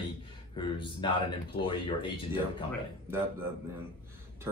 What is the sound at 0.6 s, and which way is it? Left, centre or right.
Speech, centre.